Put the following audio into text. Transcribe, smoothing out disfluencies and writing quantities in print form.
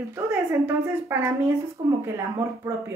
Virtudes. Entonces, para mí eso es como que el amor propio.